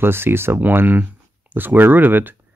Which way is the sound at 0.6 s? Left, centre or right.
Right.